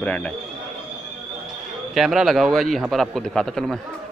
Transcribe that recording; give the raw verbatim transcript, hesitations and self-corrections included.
Brand है। Camera लगा हुआ है जी यहाँ पर, आपको दिखाता चलूँ मैं।